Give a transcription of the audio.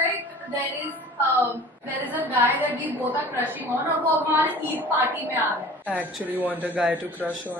Like there is a guy that we both are crushing on और वो हमारे Eid party में आ रहा है। I actually want a guy to crush on.